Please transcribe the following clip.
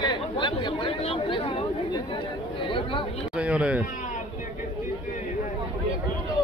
Señores.